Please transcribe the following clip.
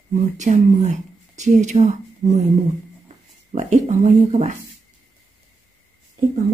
110 chia cho 11. Vậy x bằng bao nhiêu các bạn? X bằng